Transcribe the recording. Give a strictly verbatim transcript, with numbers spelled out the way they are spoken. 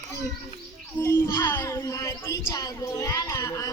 कुंभार मातीच्या गोळ्याला.